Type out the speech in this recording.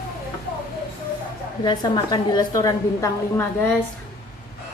Berasa makan di restoran bintang 5, guys.